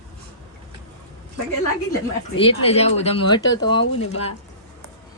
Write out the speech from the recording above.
પગે લાગી લે માસી. એટલે જ આવું, તમે હટો તો આવું ને બા.